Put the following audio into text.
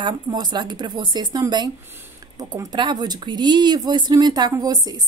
Mostrar aqui pra vocês também. Vou comprar, vou adquirir e vou experimentar com vocês.